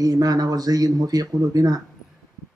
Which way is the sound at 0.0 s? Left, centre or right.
Right.